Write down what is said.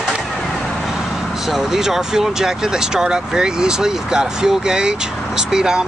So these are fuel injected. They start up very easily. You've got a fuel gauge, a speedometer.